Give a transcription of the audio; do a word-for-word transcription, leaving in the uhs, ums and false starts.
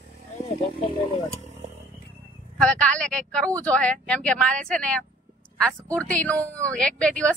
હવે કાલે કંઈક કરવું જોઈએ, કેમ કે મારે છે ને આ કુર્તીનું એક બે દિવસ.